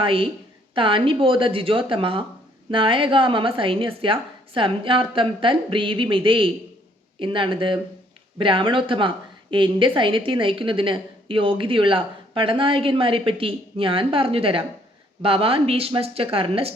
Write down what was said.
താന്യബോധ ദ്വിജോത്തമ നായകാ മമ സൈന്യസ്യ സംജ്ഞാർത്ഥം തൻ ബ്രീവിമിതേ. എന്താണത്? ബ്രാഹ്മണോത്തമ, എന്റെ സൈന്യത്തെ നയിക്കുന്നതിന് യോഗ്യതയുള്ള പടനായകന്മാരെ പറ്റി ഞാൻ പറഞ്ഞു തരാം. ഭവാൻ ഭീഷ്മശ്ച കർണശ്ച.